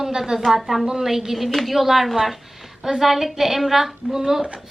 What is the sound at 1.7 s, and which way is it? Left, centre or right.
Speech, centre.